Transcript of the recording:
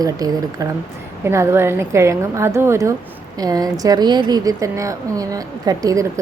Cut ചെയ്തെടുക്കണം. പിന്നെ അതുപോലെ തന്നെ കിഴങ്ങും അതും ഒരു ചെറിയ രീതിയിൽ തന്നെ ഇങ്ങനെ കട്ട് ചെയ്തെടുക്കുക.